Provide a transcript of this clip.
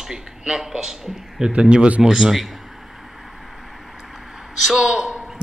Это невозможно.